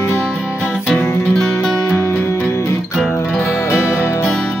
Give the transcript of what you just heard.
Fica.